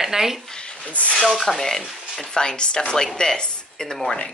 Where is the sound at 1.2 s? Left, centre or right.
Centre.